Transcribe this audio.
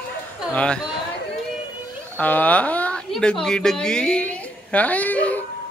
आ डग्गी डग्गी हाय।